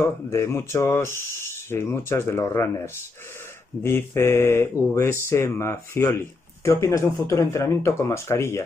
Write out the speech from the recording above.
De muchos y muchas de los runners. Dice VS Mafioli. ¿Qué opinas de un futuro entrenamiento con mascarilla?